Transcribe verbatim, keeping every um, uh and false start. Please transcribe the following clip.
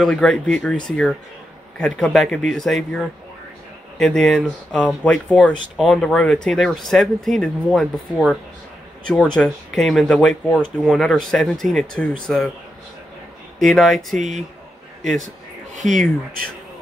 Really great victories here. Had to come back and beat Xavier. And then um, Wake Forest on the road, a team, they were seventeen and one before Georgia came into Wake Forest and won another seventeen and two. So N I T is huge.